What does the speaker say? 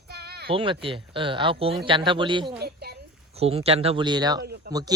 คุ้งละติเออเอาคุ้งจันทบุรี คุ้งจันทบุรีแล้วเมื่อกี้